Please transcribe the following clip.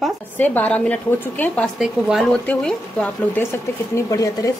10 से 12 मिनट हो चुके हैं पास्ते को बॉयल होते हुए। तो आप लोग देख सकते हैं कितनी बढ़िया तरह।